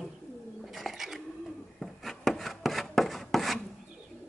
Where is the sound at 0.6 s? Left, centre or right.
Centre.